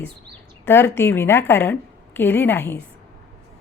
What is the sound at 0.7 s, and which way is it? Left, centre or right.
A woman's voice, centre.